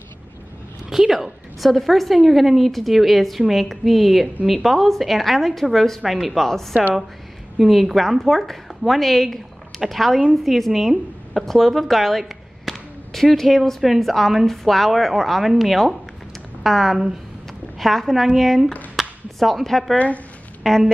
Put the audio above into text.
Keto. So the first thing you're gonna need to do is to make the meatballs, and I like to roast my meatballs. So you need ground pork, 1 egg, Italian seasoning, a clove of garlic, 2 tablespoons almond flour or almond meal, half an onion, salt and pepper, and